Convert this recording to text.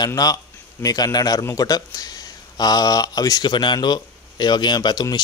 දන්නවා මේ කණ්ඩායමට හැරුණකොට අවිෂ්ක ෆර්නෑන්ඩෝ, ඒ වගේම පැතුම්.